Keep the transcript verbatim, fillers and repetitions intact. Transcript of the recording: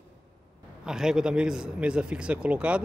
A régua da mesa, mesa fixa colocada.